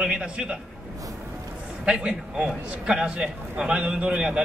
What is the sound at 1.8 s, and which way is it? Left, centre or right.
A man's voice, centre.